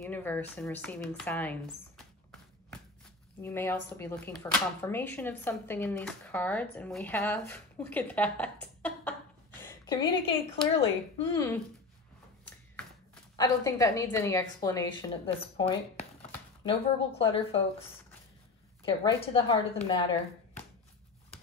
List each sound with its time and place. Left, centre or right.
0.0 s speech: centre
3.3 s a woman's voice: centre
12.4 s a sound: centre
13.4 s a woman's voice: centre
18.9 s a woman's voice: left